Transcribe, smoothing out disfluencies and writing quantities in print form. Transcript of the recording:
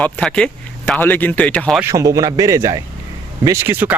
থাকে তাহলে কিন্তু এটা হওয়ার সম্ভাবনা বেড়ে যায়। বেশ কিছু।